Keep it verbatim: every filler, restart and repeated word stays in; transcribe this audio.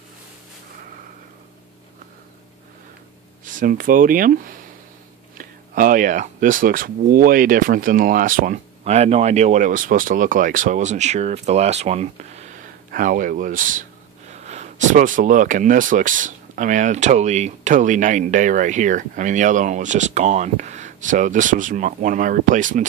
Symphodium. Oh yeah, this looks way different than the last one. I had no idea what it was supposed to look like, so I wasn't sure if the last one, how it was supposed to look, and this looks, I mean, totally, totally night and day right here. I mean, the other one was just gone. So this was my, one of my replacements.